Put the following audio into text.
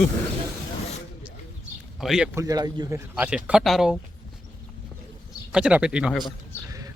વળી એક ફૂલ જડાવી ગયું છે. આ છે ખટારો, કચરા પેટીનો છે પણ.